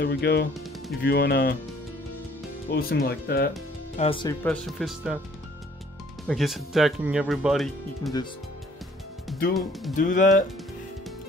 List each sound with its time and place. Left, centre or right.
0.0 s speech: left
2.7 s speech: left
3.9 s speech: centre
6.2 s speech: centre
9.5 s speech: centre
9.9 s speech: left